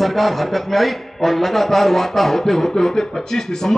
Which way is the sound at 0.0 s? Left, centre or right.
Centre.